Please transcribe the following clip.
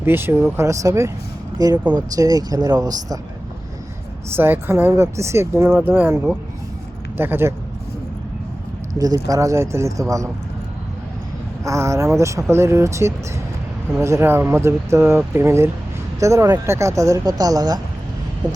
20 euro খরচ হবে। এইরকম হচ্ছে এইখানের অবস্থা। সো এখন আমি ভাবতেছি একজনের মাধ্যমে আনবো, দেখা যাক যদি পারা যায় তাহলে তো ভালো। আর আমাদের সকলেরই উচিত, আমরা যারা মধ্যবিত্ত ফ্যামিলির, যাদের অনেক টাকা তাদের কথা আলাদা। কিন্তু।